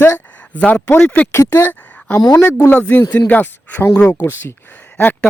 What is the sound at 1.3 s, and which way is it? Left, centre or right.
Speech, left.